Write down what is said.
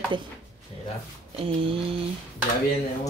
Mira. Ya viene.